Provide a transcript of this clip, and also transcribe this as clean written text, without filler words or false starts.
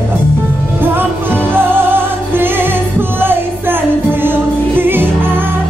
Come flood this place and fill the